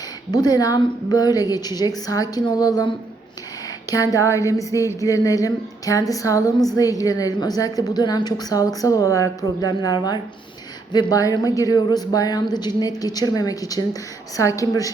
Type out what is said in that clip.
Bu dönem böyle geçecek. Sakin olalım. Kendi ailemizle ilgilenelim. Kendi sağlığımızla ilgilenelim. Özellikle bu dönem çok sağlıksal olarak problemler var. Ve bayrama giriyoruz. Bayramda cinnet geçirmemek için sakin bir